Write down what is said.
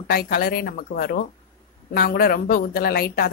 மிட்டாய் கலரே நமக்கு வரும். நான் கூட ரொம்ப ஊற்றலை, லைட்டாக.